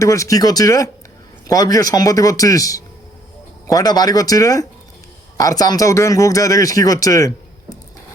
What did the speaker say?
করিস, কি করছিস রে? কয় বিঘে সম্পত্তি করছিস, কয়টা বাড়ি করছিস রে? আর চামচা উদয়ন গুক যায় দেখিস কি করছে।